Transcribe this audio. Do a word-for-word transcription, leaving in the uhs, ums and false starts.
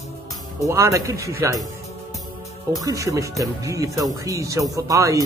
وأنا كل شيء شايف وكل شيء مشتم، جيفه وخيسه وفطايس.